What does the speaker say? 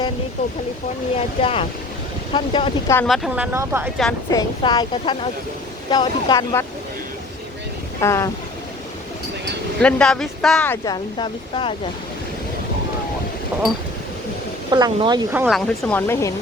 นดิเอโกแคลิฟอร์เนียจ้า ท่านเจ้าอธิการวัดทางนั้นเนาะพระอาจารย์แสงทรายกับท่านเอาเจ้าอธิการวัด เลนดาวิสตาจ้ะเลนดาวิสตาจ้ะ โอ้ ฝรั่งน้อยอยู่ข้างหลังเพชรสมรไม่เห็น